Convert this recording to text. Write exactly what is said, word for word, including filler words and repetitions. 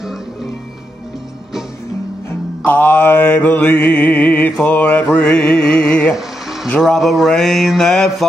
I believe for every drop of rain that falls.